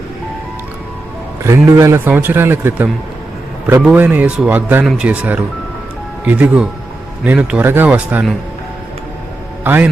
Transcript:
2000 సంవత్సరాల క్రితం ప్రభువైన యేసు వాగ్దానం చేశారు, ఇదిగో నేను త్వరగా వస్తాను. ఆయన.